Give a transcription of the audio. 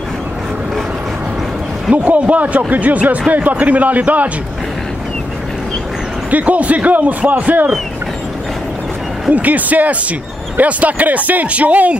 No combate ao que diz respeito à criminalidade, que consigamos fazer com que cesse esta crescente onda.